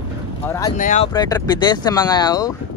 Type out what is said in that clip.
और आज नया ऑपरेटर विदेश से मंगाया हूँ।